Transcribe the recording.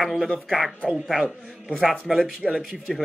Ledovka, koupel. Pořád jsme lepší a lepší v těch.